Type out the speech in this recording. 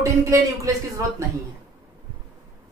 Protein के लिए nucleus की जरूरत नहीं है।